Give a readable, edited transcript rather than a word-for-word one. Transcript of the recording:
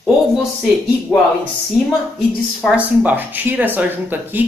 Ou você iguala em cima e disfarça embaixo. Tira essa junta aqui,